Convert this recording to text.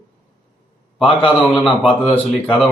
பார்க்காதவங்கள நான் பார்த்ததா சொல்லி கதை.